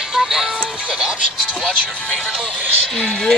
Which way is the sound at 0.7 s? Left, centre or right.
Right.